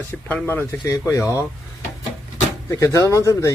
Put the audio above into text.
18만원 책정했고요. 괜찮은 온초입니다.